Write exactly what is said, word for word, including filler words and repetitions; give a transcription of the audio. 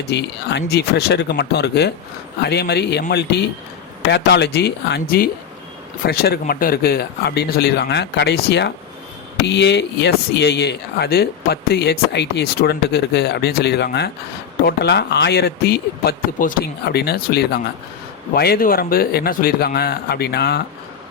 அஞ்சு ஃப்ரெஷருக்கு மட்டும் இருக்குது. அதே மாதிரி எம்எல்டி பேத்தாலஜி அஞ்சு ஃப்ரெஷருக்கு மட்டும் இருக்குது அப்படின்னு சொல்லியிருக்காங்க. கடைசியாக பிஏஎஸ்ஏஏ, அது பத்து எக்ஸ் ஐடிஐ ஸ்டூடெண்ட்டுக்கு இருக்குது அப்படின்னு சொல்லியிருக்காங்க. டோட்டலாக ஆயிரத்தி பத்து போஸ்டிங் அப்படின்னு சொல்லியிருக்காங்க. வயது வரம்பு என்ன சொல்லியிருக்காங்க அப்படின்னா.